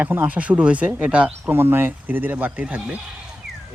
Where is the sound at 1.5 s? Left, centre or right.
Right.